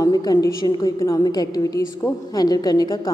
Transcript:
Condition को, economic activities को handle करने का काम।